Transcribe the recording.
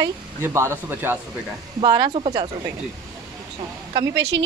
ये 1250 रुपये का है। 1250 रुपये का। जी। अच्छा, कमी पेशी नहीं।